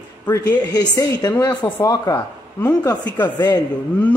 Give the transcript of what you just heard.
Porque receita não é fofoca, nunca fica velho.